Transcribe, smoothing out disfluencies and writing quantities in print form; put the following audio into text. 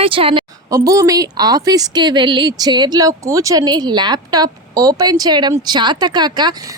Channel. భూమి ఆఫీస్కి వెళ్ళి చైర్లో కూర్చొని ల్యాప్టాప్ ఓపెన్ చేయడం చాతకాక.